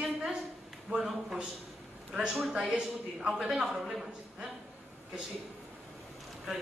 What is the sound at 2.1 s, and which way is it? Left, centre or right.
Speech, centre.